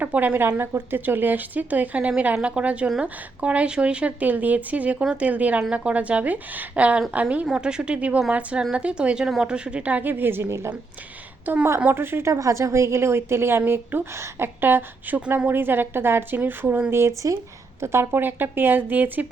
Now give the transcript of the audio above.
পরে আমি রান্না করতে চলে আসছি। তো এখানে আমি রান্না করার জন্য কড়াই সরিষার তেল দিয়েছি, যে কোনো তেল দিয়ে রান্না করা যাবে। আমি মটরশুঁটি দিব মাছ রান্নাতে, তো এই জন্য মটরশুঁটিটা আগে ভেজে নিলাম। তো মটরশুঁটিটা ভাজা হয়ে গেলে ওই তেলে আমি একটু একটা শুকনা মরিচ আর একটা দারচিনির ফোড়ন দিয়েছি। তো তারপরে একটা পেঁয়াজ দিয়েছি।